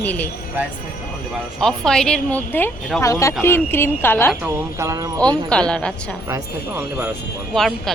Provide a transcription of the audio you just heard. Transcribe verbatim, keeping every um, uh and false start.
নিলে। প্রাইস থাকবে অনলি বারোশো। অফ হোয়াইটের মধ্যে হালকা cream cream colour, ওম কালারের মধ্যে। ওম কালার, আচ্ছা। প্রাইস থাকবে অনলি বারোশো পঞ্চাশ। Warm colour.